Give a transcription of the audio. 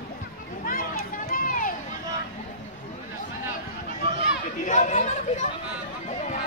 Hay que tirar, ¿eh?